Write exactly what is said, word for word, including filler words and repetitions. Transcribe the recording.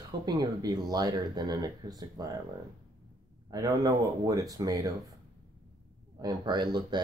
Hoping it would be lighter than an acoustic violin. I don't know what wood it's made of. I can probably look that